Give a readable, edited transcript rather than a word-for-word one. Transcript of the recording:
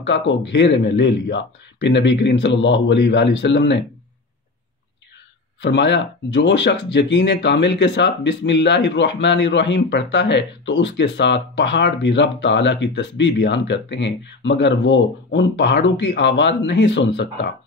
मक्का को घेरे में ले लिया। फिर नबी करीम सल्लल्लाहु अलैहि वसल्लम ने फरमाया, जो शख्स यकीन कामिल के साथ बिस्मिल्लाहिर्रहमानिर्रहीम पढ़ता है तो उसके साथ पहाड़ भी रब ताला की तस्बीह बयान करते हैं, मगर वो उन पहाड़ों की आवाज़ नहीं सुन सकता।